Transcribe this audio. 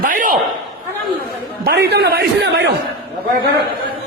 বাইরো, বাড়ি দিতাম না, বাইরে না, বাইরো।